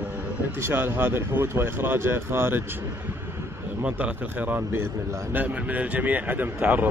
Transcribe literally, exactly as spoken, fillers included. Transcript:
انتشال هذا الحوت وإخراجه خارج منطقة الخيران بإذن الله. نأمل من الجميع عدم التعرض.